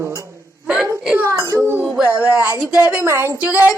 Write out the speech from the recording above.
ও বাবা, আলু খাবে, মাংস খাবে।